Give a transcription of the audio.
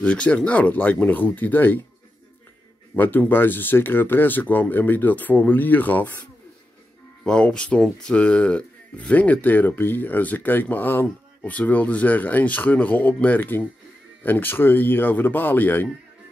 Dus ik zeg, nou, dat lijkt me een goed idee. Maar toen ik bij zijn secretaresse kwam en me dat formulier gaf, waarop stond vingertherapie, en ze keek me aan of ze wilde zeggen, één schunnige opmerking en ik scheur hier over de balie heen.